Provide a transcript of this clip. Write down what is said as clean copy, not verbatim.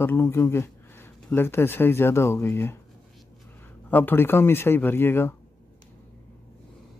कर लूँ क्योंकि लगता है स्याही ज़्यादा हो गई है। आप थोड़ी कम ही स्याही भरिएगा।